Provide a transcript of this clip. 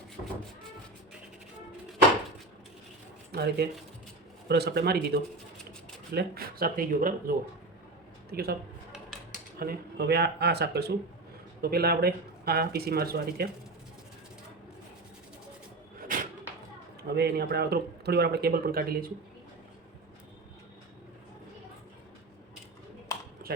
આ રીતે બ્રશ આપણે મારી દીધો એટલે સાફ થઈ ગયો, બરાબર? જુઓ, થઈ ગયો સાફ. અને હવે આ સાફ કરીશું. તો પહેલાં આપણે આ પીસી મારશું આ રીતે. હવે એની આપણે થોડી વાર આપણે કેબલ પણ કાઢી લઈશું.